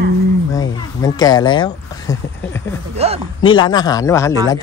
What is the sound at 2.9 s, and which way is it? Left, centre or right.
Speech, centre.